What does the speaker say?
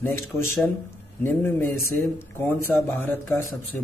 next question, निम्न में से कौन सा भारत का सबसे